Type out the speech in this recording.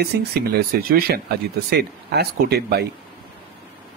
Facing similar situation, Ajita said, as quoted by.